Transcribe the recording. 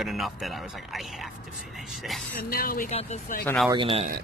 Enough that I was like, I have to finish this. And now we got this like. So now we're gonna